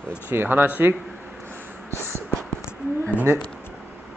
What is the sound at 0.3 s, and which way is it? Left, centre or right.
Speech, right.